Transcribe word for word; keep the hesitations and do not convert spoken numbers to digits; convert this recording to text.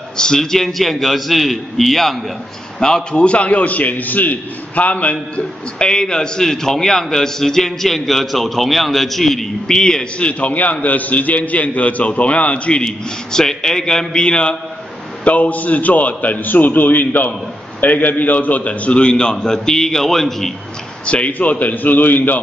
时间间隔是一样的。然后图上又显示，他们 A 的是同样的时间间隔走同样的距离，B 也是同样的时间间隔走同样的距离，所以 A 跟 B 呢都是做等速度运动的，A 跟 B 都做等速度运动。这第一个问题，谁做等速度运动？